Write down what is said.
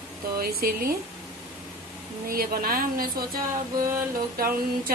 तो इसीलिए हमने ये बनाया। हमने सोचा अब लॉकडाउन।